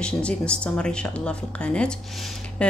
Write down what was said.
باش نزيد نستمر ان شاء الله في القناة.